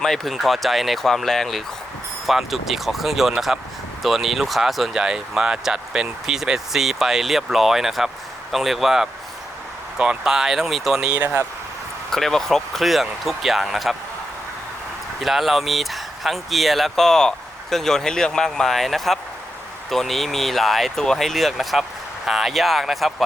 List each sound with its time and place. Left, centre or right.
0.0 s speech: centre
11.1 s speech: right
12.1 s speech: centre
15.2 s speech: centre